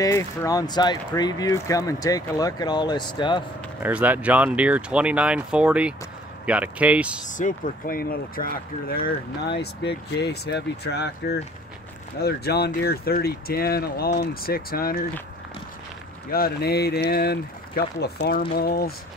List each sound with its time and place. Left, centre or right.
0.0 s speech: centre
3.8 s speech: centre
7.2 s speech: left
16.3 s speech: left